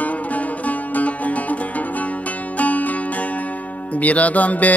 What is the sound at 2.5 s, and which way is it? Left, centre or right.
Music, left.